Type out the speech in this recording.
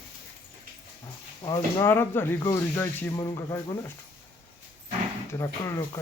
आज नाराज झाली गौरी जायची म्हणून का काय कोण तिला कळलं.